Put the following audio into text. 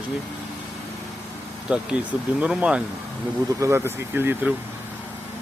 Такий собі нормальний. Не буду казати, скільки літрів.